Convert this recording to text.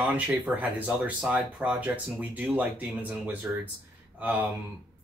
Jon Shafer had his other side projects, and we do like Demons and Wizards.